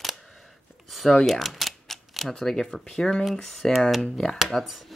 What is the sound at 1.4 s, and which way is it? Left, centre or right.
Typewriter, centre.